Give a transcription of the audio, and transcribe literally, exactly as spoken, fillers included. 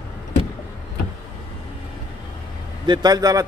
Detalhe da lateral.